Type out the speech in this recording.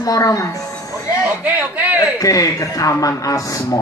Asmoro, Mas. Oke. Oke, ke Taman Asmoro.